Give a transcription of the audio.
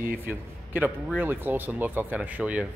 If you get up really close and look, I'll kind of show you.